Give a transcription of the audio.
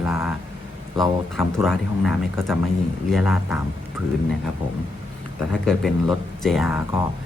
ลา เราทำธุระที่ห้องน้ำเนี่ยก็จะไม่เรี่ยราดตามพื้นนะครับผม แต่ถ้าเกิดเป็นรถ JR ก็